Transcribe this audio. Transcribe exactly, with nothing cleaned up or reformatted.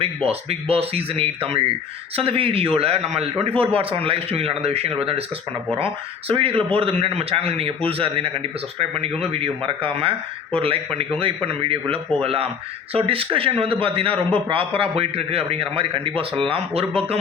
Bigg Boss Bigg Boss season eight Tamil. So அந்த வீடியோவில் நம்ம twenty four bar seven live streaming நடந்த விஷயங்கள் வந்து டிஸ்கஸ் பண்ண போகிறோம். ஸோ வீடியோக்குள்ள போகிறதுக்கு முன்னாடி நம்ம சேனலுக்கு நீங்கள் புதுசாக இருந்தீங்கன்னா கண்டிப்பாக சப்ஸ்கிரைப் பண்ணிக்கோங்க. வீடியோ மறக்காமல் ஒரு லைக் பண்ணிக்கோங்க. இப்போ நம்ம வீடியோக்குள்ளே போகலாம். ஸோ டிஸ்கஷன் வந்து பார்த்தீங்கன்னா ரொம்ப ப்ராப்பராக போயிட்டுருக்கு அப்படிங்கிற மாதிரி கண்டிப்பாக சொல்லலாம். ஒரு பக்கம்.